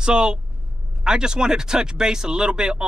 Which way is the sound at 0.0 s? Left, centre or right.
Right.